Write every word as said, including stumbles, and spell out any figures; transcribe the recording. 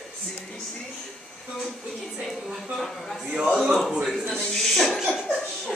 Did you see? Who? We can say who on camera. We all know who it is.